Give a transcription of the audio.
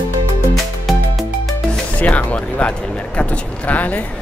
Siamo arrivati al mercato centrale.